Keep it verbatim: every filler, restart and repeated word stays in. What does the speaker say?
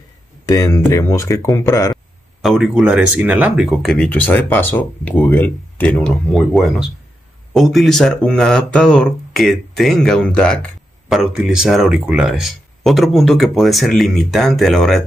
Tendremos que comprar auriculares inalámbricos, que dicho sea de paso, Google tiene unos muy buenos, o utilizar un adaptador que tenga un D A C para utilizar auriculares. Otro punto que puede ser limitante a la hora de